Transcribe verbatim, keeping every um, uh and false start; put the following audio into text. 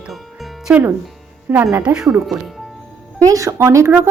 চলুন রান্নাটা শুরু করি। বেশ অনেক রকম।